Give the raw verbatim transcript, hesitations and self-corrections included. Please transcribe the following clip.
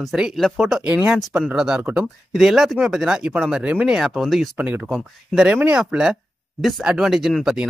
சரி, இல்லை photo enhance பண்ணுறதா இருக்கட்டும், இது எல்லாத்துக்குமே பார்த்தீங்கன்னா இப்போ நம்ம ரெமினி ஆப்பை வந்து யூஸ் பண்ணிக்கிட்டு இருக்கோம். இந்த ரெமினி ஆப்பில் டிஸ்அட்வான்டேஜ்னு பார்த்தீங்கன்னா.